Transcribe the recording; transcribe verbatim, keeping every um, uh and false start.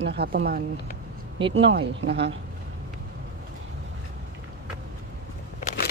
นะคะ ประมาณ นิดหน่อยนะคะ